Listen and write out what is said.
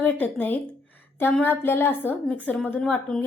भेटत नाहीत, त्यामुळे आपल्याला असं मिक्सरमधून वाटून.